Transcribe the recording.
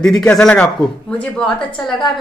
दीदी कैसा लगा आपको? मुझे बहुत अच्छा लगा।